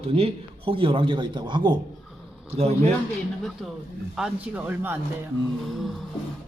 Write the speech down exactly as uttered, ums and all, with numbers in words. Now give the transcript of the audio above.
더니 혹이 열한 개가 있다고 하고 그다음에 열한 개 있는 것도 안 지가 얼마 안 돼요. 음.